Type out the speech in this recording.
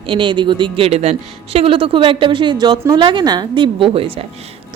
এনে এদিক ওদিক গেড়ে দেন, সেগুলো তো খুব একটা বেশি যত্ন লাগে না, দিব্য হয়ে যায়।